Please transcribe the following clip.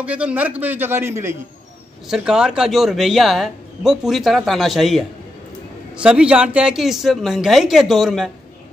तो नरक में जगह नहीं मिलेगी। सरकार का जो रवैया है वो पूरी तरह तानाशाही है। सभी जानते हैं कि इस महंगाई के दौर में।